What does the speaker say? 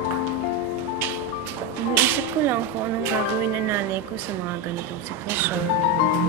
Iniisip ko lang kung anong gagawin ng nanay ko sa mga ganitong sitwasyon.